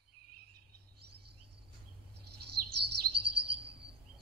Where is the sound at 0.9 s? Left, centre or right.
Right.